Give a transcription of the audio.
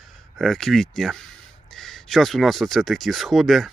квітня. Зараз у нас оце такі сходи.